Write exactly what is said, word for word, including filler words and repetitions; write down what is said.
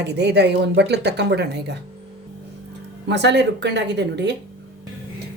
ಆಗಿದೆ. ಇದು ಒಂದು ಬಟ್ಲಿಗೆ ತಕೊಂಬಿಡೋಣ. ಈಗ ಮಸಾಲೆ ರುಬ್ಕೊಂಡಾಗಿದೆ ನೋಡಿ.